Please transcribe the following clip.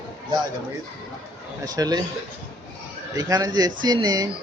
আসলে এখানে যে চিনি।